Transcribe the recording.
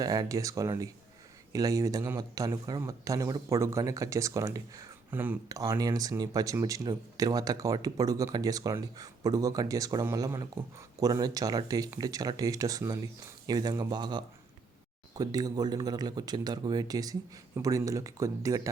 Add చేసుకోవాలండి. ఇలా ఈ విధంగా మొత్తాన్ని కూడా పొడుగ్గానే కట్ చేసుకోవాలండి. మనం ఆనియన్స్ని పచ్చిమిర్చిని తర్వాత కాబట్టి పొడుగ్గా కట్ చేసుకోవాలండి. పొడుగ్గా కట్ చేసుకోవడం వల్ల మనకు కూర అనేది చాలా టేస్ట్ అంటే చాలా టేస్ట్ వస్తుందండి. ఈ విధంగా బాగా కొద్దిగా గోల్డెన్ కలర్లోకి వచ్చేంత వరకు వెయిట్ చేసి ఇప్పుడు ఇందులోకి కొద్దిగా.